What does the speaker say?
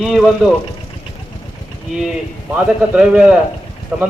ಈ ಮಾದಕ ದ್ರವ್ಯ ಸಂಬಂಧ.